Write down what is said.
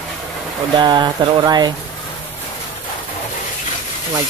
Udah terurai.